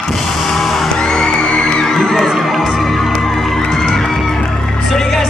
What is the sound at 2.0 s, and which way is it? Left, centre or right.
Music, centre.